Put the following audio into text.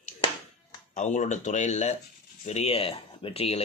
அவங்களோட துறையில் பெரிய வெற்றிகளை.